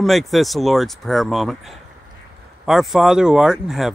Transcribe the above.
Make this a Lord's Prayer moment. Our Father who art in heaven.